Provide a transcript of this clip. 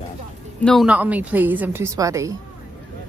No, not on me, please. I'm too sweaty.